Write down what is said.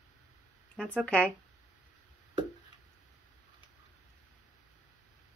That's okay.